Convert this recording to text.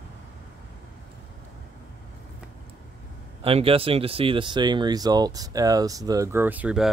I'm guessing to see the same results as the grocery bag.